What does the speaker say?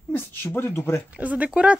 Мисля, че ще бъде добре. За декорация.